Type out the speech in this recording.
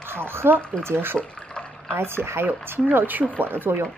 好喝又解暑，而且还有清热去火的作用。